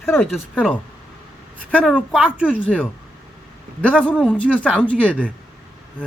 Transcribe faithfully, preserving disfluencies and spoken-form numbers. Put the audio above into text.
스패너 있죠, 스패너. 스패너를 꽉 조여주세요. 내가 손을 움직였을 때 안 움직여야 돼.